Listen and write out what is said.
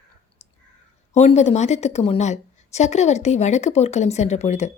9 மாதத்துக்கு முன்னால் சக்கரவர்த்தி வடக்கு போர்க்களம் சென்ற பொழுது.